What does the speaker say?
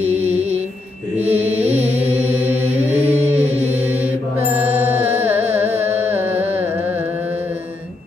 本。